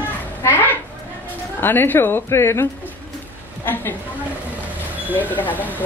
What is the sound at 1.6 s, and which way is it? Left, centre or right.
A woman's voice, left.